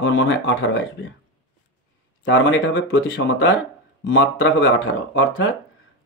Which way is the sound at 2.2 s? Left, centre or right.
Left.